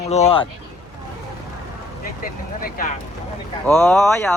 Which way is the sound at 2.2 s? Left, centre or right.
Left.